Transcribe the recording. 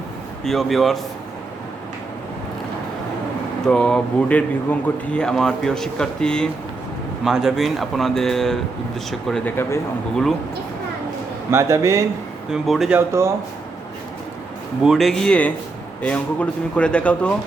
প্রিয় ভিউয়ার্স, তো বোর্ডের বিয়োগ অঙ্কটি আমার প্রিয় শিক্ষার্থী মাহজাবিন আপনাদের উদ্দেশ্য করে দেখাবে অঙ্কগুলো। মাহজাবিন, তুমি বোর্ডে যাও তো, বোর্ডে গিয়ে এই অঙ্কগুলো তুমি করে দেখাও তো।